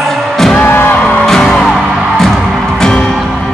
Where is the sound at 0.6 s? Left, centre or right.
Left.